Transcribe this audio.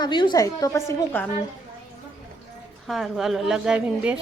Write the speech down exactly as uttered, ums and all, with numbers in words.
View જાય તો પછી શું કામ? સારું, હાલો, લગાવીને બેસ.